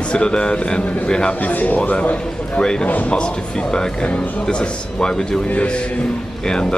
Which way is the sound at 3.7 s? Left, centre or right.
Centre.